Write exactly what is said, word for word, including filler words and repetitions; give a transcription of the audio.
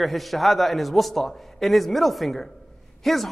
His shahada and his wusta, in his middle finger. His